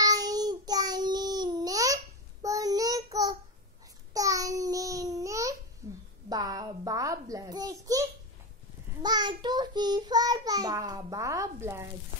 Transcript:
Baba black. 1 2 3 4 5. Baba black.